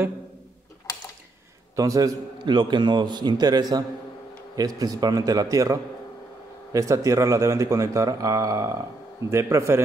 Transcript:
Entonces lo que nos interesa es principalmente la tierra. Esta tierra la deben de conectar de preferencia.